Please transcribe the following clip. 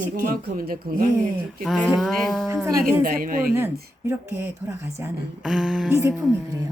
그만큼 이제 건강해졌기 때문에 항산화된 이긴다, 이 세포는 말이겠지. 이렇게 돌아가지 않아. 아. 이 제품이 그래요.